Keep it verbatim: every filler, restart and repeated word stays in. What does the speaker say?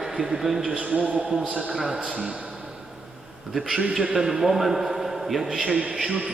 Kiedy będzie słowo konsekracji. Gdy przyjdzie ten moment, ja dzisiaj ciut.